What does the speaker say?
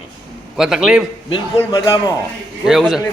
કોઈ તકલીફ? બિલકુલ મજામાં. એવું છે.